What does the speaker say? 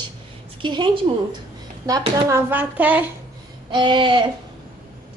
Isso aqui rende muito. Dá pra lavar até.